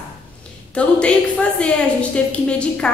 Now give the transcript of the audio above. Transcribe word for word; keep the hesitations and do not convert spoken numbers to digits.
Então não tem o que fazer, a gente teve que medicar.